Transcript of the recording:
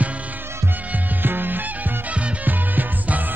(no speech)